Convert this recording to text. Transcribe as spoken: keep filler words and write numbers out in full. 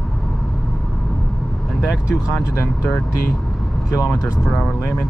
And back two hundred thirty kilometers per hour limit.